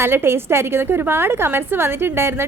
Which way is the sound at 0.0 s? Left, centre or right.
Right.